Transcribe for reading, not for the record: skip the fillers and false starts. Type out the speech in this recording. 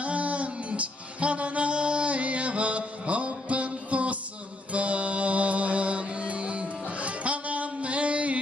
And an eye ever open for some fun. And I may.